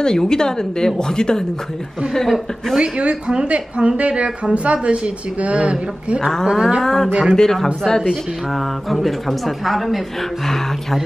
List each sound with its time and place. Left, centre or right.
0.0 s speech: centre
2.2 s a woman's voice: centre
2.8 s a woman's voice: right
6.4 s a sound: centre
6.8 s speech: centre
7.1 s a woman's voice: right
7.5 s speech: centre
9.7 s a woman's voice: centre